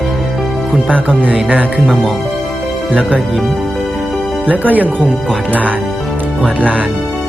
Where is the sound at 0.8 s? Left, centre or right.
Left.